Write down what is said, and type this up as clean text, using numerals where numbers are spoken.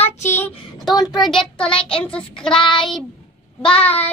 Watching. Don't forget to like and subscribe. Bye!